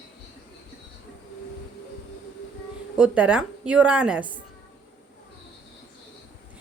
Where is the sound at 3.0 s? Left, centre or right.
Centre.